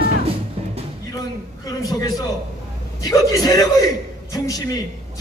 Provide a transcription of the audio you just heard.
이런 흐름 속에서 태극기 세력의 중심이.